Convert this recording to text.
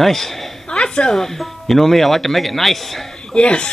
Nice. Awesome. You know me, I like to make it nice. Yes.